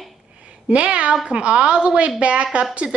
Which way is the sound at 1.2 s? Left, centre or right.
Right.